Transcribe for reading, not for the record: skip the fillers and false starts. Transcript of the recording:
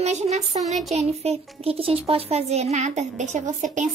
Imaginação, né, Jennifer? O que que a gente pode fazer? Nada. Deixa você pensar.